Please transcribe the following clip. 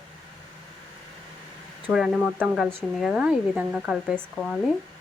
చూడండి, మొత్తం కలిసింది కదా, ఈ విధంగా కలిపేసుకోవాలి.